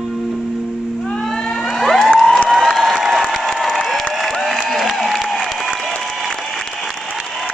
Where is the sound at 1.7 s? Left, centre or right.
Centre.